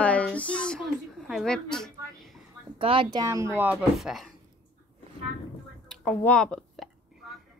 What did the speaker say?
I ripped a goddamn Wobbuffet. A Wobbuffet.